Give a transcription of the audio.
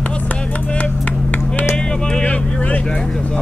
Here you go, buddy. You ready?